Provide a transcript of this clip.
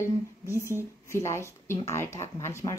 Wie sie vielleicht im Alltag manchmal